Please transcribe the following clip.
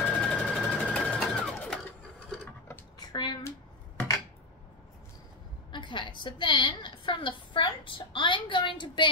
Trim. Okay, so then from the front, I'm going to